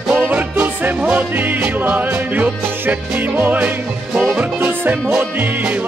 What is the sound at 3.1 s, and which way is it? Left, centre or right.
Music, right.